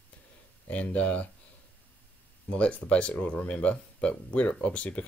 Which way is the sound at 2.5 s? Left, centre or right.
Left.